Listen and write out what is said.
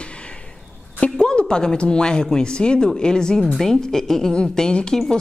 E quando o pagamento não é reconhecido, eles entendem que